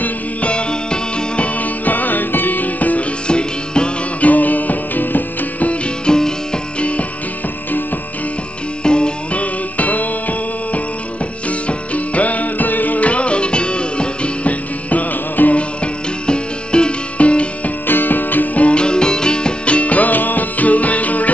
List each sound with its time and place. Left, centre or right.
0.0 s music: left
1.6 s music: left
3.3 s music: left
4.2 s music: left
5.7 s music: left
6.8 s music: left
8.8 s music: left
15.5 s music: left
17.8 s music: left
18.8 s music: left